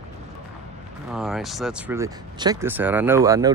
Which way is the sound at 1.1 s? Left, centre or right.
Centre.